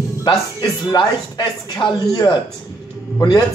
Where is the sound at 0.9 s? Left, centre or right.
Left.